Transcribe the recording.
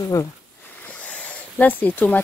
Là, c'est tomates.